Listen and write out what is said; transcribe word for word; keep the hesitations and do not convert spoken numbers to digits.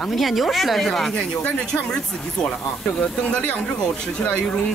米甜酒是了是吧？米甜酒，咱这全部是自己做的啊。这个等它凉之后，吃起来有种。